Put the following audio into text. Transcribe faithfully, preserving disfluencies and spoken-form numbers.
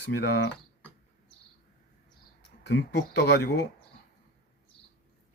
습니다. 듬뿍 떠가지고.